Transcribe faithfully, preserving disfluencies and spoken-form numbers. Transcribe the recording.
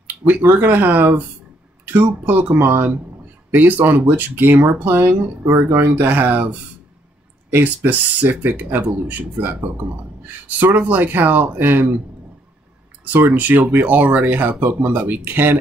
We, we're gonna have two Pokemon based on which game we're playing. We're going to have a specific evolution for that Pokemon. Sort of like how in Sword and Shield we already have Pokemon that we can